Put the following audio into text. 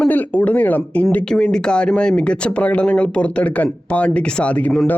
ടൂർണമെന്റിൽ ഉടനീളം ഇന്ത്യക്ക് വേണ്ടി കാര്യമായ മികച്ച പ്രകടനങ്ങൾ പുറത്തെടുക്കാൻ പാണ്ഡ്യയ്ക്ക് സാധിക്കുന്നുണ്ട്.